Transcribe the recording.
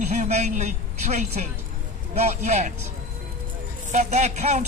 Humanely treated. Not yet. But their